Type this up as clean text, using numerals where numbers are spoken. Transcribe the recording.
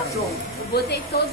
Pronto, eu botei todo.